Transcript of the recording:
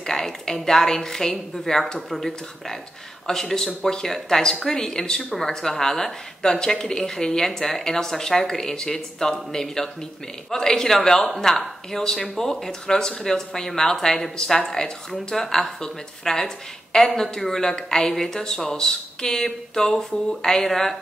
Kijkt en daarin geen bewerkte producten gebruikt. Als je dus een potje Thaise curry in de supermarkt wil halen, dan check je de ingrediënten en als daar suiker in zit, dan neem je dat niet mee. Wat eet je dan wel? Nou, heel simpel. Het grootste gedeelte van je maaltijden bestaat uit groenten, aangevuld met fruit en natuurlijk eiwitten zoals kip, tofu, eieren.